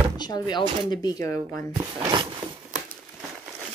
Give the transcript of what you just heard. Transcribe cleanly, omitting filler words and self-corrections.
Shall we open the bigger one first?